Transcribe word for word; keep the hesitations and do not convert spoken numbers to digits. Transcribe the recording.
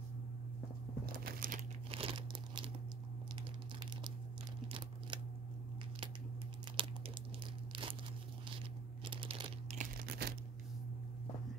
(no speech)